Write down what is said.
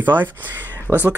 Let's look.